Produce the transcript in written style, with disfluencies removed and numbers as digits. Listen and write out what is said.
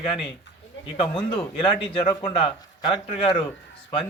కానీ ఇక ముందు ఇలాంటివి జరగకుండా కలెక్టర్ గారు.